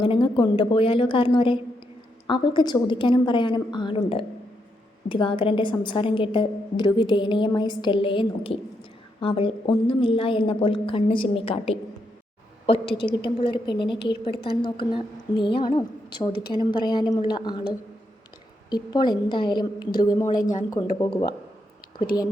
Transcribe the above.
അങ്ങനങ്ങ് കൊണ്ടുപോയാലോ കാർന്നോരെ? അവൾക്ക് ചോദിക്കാനും പറയാനും ആളുണ്ട്. ദിവാകരന്റെ സംസാരം കേട്ട് ധ്രുവി ദയനീയമായി സ്റ്റെല്ലയെ നോക്കി. അവൾ ഒന്നുമില്ല എന്ന പോൽ കണ്ണു ചിമ്മിക്കാട്ടി. ഒറ്റയ്ക്ക് കിട്ടുമ്പോൾ ഒരു പെണ്ണിനെ കീഴ്പ്പെടുത്താൻ നോക്കുന്ന നീയാണോ ചോദിക്കാനും പറയാനുമുള്ള ആള്? ഇപ്പോൾ എന്തായാലും ധ്രുവിമോളെ ഞാൻ കൊണ്ടുപോകുവാ. കുര്യൻ.